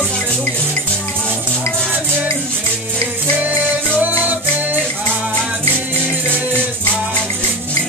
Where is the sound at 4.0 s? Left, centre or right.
Right.